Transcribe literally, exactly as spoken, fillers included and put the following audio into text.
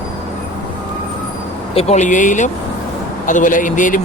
ഇപ്പോൾ U A ഇയിലും അതുപോലെ ഇന്ത്യയിലും.